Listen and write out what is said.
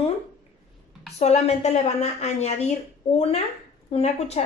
Solamente le van a añadir una